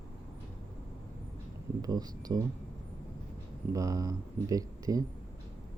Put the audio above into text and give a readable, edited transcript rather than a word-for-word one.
বস্তু বা ব্যক্তি।